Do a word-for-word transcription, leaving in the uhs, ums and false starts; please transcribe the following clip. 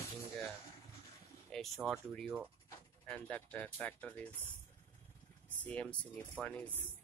Making uh, a short video, and that uh, tractor is C M C Nippani's.